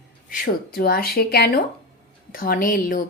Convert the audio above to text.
শত্রু আসে কেন? ধনের লোভ।